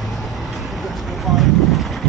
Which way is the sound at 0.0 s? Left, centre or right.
Centre.